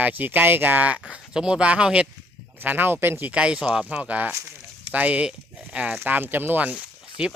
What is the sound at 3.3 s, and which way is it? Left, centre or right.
A man's voice, centre.